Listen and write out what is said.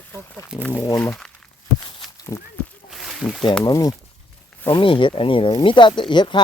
มีหมูมา มีแต่บ่มีเห็ดอันนี้เลย มีแต่เห็ด